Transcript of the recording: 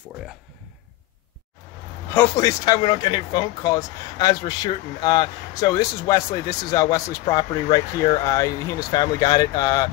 For you. Hopefully this time we don't get any phone calls as we're shooting. So this is Wesly. This is Wesley's property right here. He and his family got it.